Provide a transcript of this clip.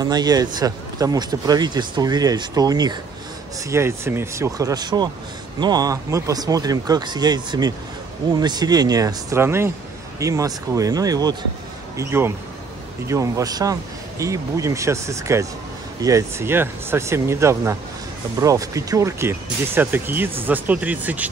На яйца, потому что правительство уверяет, что у них с яйцами все хорошо. Ну а мы посмотрим, как с яйцами у населения страны и Москвы. Ну и вот идем в Ашан и будем сейчас искать яйца. Я совсем недавно брал в пятерке десяток яиц за 134.